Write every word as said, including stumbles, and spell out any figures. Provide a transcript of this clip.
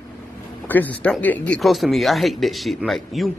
Chris, don't get, get close to me. I hate that shit. Like, you.